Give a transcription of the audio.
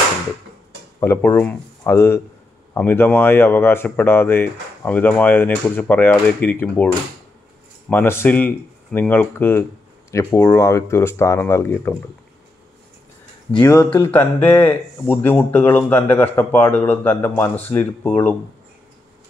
ഉണ്ട്. പലപ്പോഴും അത് അമിതമായി അവകാശപ്പെടാതെ, അമിതമായി അതിനെക്കുറിച്ച് പറയാതെയൊക്കെ ഇരിക്കുമ്പോഴും മനസ്സിൽ നിങ്ങൾക്ക് എപ്പോഴും ആ വ്യക്തി ഒരു സ്ഥാനം നൽകിയിട്ടുണ്ട്. ജീവിതത്തിൽ തന്റെ ബുദ്ധിമുട്ടുകളും തന്റെ കഷ്ടപ്പാടുകളും തന്റെ മനസ്സിലിരിപ്പുകളും.